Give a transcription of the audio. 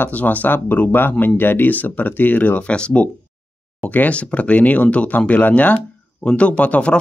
Status WhatsApp berubah menjadi seperti reel Facebook. Oke, seperti ini untuk tampilannya. Untuk foto.